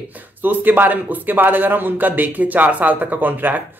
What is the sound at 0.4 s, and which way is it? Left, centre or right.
Speech, right.